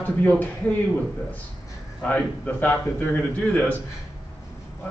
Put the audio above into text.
To be okay with this, right? The fact that they're going to do this.